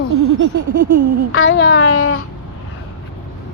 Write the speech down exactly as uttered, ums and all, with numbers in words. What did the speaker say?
อร่อย